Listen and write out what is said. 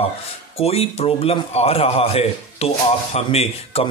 कोई प्रॉब्लम आ रहा है तो आप हमें।